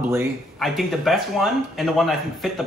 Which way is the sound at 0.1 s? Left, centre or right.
Centre.